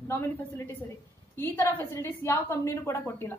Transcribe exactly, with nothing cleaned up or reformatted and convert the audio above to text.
Nominee facilities ಇದೆ. ಈ ತರ ಫೆಸಿಲಿಟೀಸ್ ಯಾವ ಕಂಪ್ನಿನೂ ಕೂಡ ಕೊಟ್ಟಿಲ್ಲ.